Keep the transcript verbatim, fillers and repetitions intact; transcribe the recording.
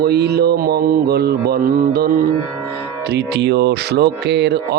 কইল মঙ্গল বন্দন। তৃতীয় শ্লোকের।